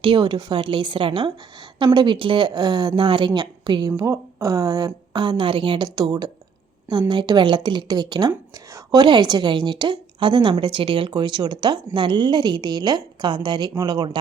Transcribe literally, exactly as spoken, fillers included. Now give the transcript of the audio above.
പറ്റിയ ഒരു ഫെർട്ടിലൈസറാണ്. നമ്മുടെ വീട്ടിൽ നാരങ്ങ പിഴിയുമ്പോൾ ആ നാരങ്ങയുടെ തോട് നന്നായിട്ട് വെള്ളത്തിലിട്ട് വെക്കണം. ഒരാഴ്ച കഴിഞ്ഞിട്ട് അത് നമ്മുടെ ചെടികൾക്ക് ഒഴിച്ചു കൊടുത്താൽ നല്ല രീതിയിൽ കാന്താരി മുളകുണ്ടാകും.